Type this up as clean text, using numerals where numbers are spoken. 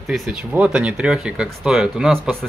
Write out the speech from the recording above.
Тысяч. Вот они, трехи, как стоят. У нас по